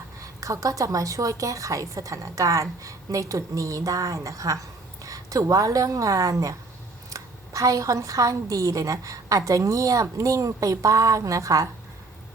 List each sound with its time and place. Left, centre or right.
0.3 s a woman's voice: right